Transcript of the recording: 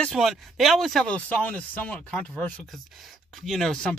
This one, they always have a song that's somewhat controversial because, you know, some